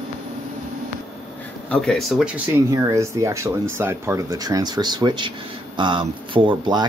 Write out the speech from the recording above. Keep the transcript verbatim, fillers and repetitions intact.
Okay, so what you're seeing here is the actual inside part of the transfer switch. Um, for black.